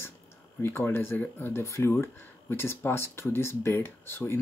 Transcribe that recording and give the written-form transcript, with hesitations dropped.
We call as the fluid which is passed through this bed. So in